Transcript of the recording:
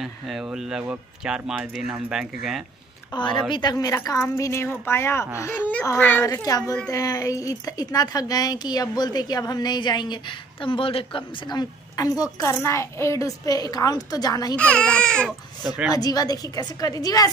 वो लगभग 4-5 दिन हम बैंक गए और अभी तक मेरा काम भी नहीं हो पाया। हाँ। और क्या बोलते हैं, इतना थक गए हैं कि अब बोलते कि अब हम नहीं जाएंगे, तो हम बोल रहे कम से कम हमको करना है एड, उस पर अकाउंट तो जाना ही पड़ेगा आपको। तो और जीवा देखिए कैसे कर रही, जीवा।